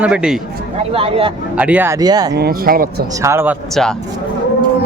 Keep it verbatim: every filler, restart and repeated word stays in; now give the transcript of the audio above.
বেটি? Area area. ষাঁড় বাচ্চা। ষাঁড় বাচ্চা।